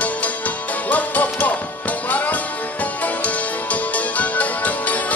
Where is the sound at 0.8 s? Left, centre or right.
Left.